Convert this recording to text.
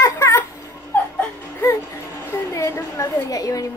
Nan doesn't know how to get you anymore.